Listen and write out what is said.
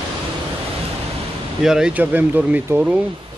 Iar aici avem dormitorul.